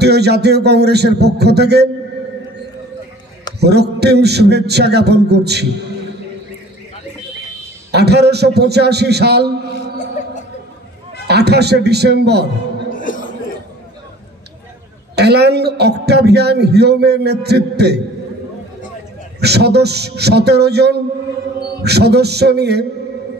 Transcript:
জাতীয় কংগ্রেসের পক্ষ থেকে রক্তিম শুভেচ্ছা জ্ঞাপন করছি। 1885 সাল 28শে ডিসেম্বর অ্যালান অক্টাভিয়ান হিউমের নেতৃত্বে 17 জন সদস্য নিয়ে।